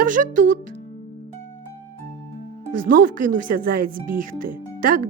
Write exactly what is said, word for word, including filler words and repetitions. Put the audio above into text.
Вже тут. Знов кинувся заєць бігти. Так.